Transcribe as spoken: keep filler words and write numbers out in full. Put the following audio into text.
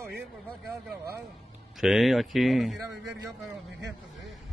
Ir, pues va a quedar grabado. Sí, aquí. No ir a vivir yo, pero mis nietos sí.